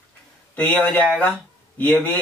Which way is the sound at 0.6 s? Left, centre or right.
Centre.